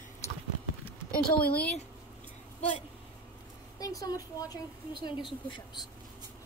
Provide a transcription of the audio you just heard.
Until we leave. But thanks so much for watching. I'm just going to do some push-ups.